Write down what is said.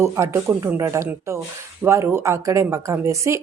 అడ్డుకుంటుండటంతో వారు అక్కడే మకాం వేసి.